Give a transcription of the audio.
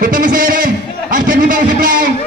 Kita masih Archie Bang Supply.